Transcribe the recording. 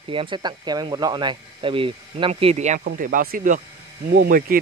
Thì em sẽ tặng kèm anh một lọ này. Tại vì 5 kg thì em không thể bao ship được. Mua 10 kg.